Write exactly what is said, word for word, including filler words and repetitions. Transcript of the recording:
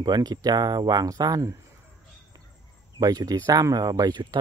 เพื่อนคิดจะวางสั้น ใบชุดที่สามหรือใบชุด